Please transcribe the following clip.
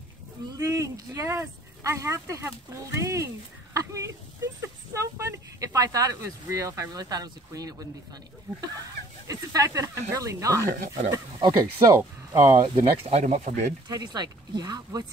Bling, yes. I have to have bling. I mean, this is so funny. If I thought it was real, if I really thought it was a queen, it wouldn't be funny. It's the fact that I'm really not. I know. Okay, so the next item up for bid. Teddy's like, yeah, what's